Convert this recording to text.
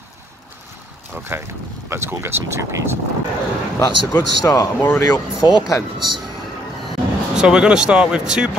Okay, let's go and get some 2p's. That's a good start. I'm already up 4 pence. So we're going to start with £2.